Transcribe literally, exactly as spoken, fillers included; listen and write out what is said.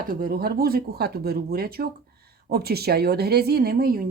Хату беру гарбузик, у хату беру бурячок, обчищаю від грязі, не мию.